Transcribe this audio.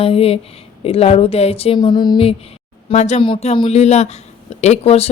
हे लाडू द्यायचे म्हणून मी माझ्या मोठ्या मुलीला 1 वर्ष.